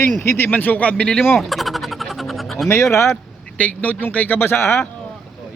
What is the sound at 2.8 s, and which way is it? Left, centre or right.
Speech, left.